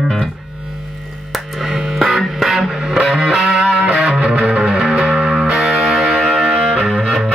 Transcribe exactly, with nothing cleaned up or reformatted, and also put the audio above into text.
(no speech)